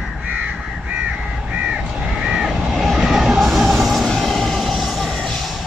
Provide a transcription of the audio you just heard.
(no speech)